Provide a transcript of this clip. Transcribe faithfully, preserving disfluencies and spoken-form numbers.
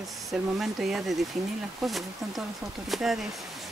Es el momento ya de definir las cosas, están todas las autoridades.